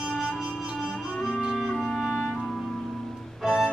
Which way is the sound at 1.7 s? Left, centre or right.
Centre.